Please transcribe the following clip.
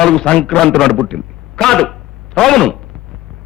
సంక్రాంతి నాడు పుట్టింది. కాదు. అవును.